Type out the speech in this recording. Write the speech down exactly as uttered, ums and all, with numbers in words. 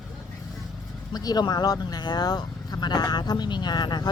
เมื่อกี้เรามารอบหนึ่งแล้ว ธรรมดาถ้าไม่มีงานนะเขา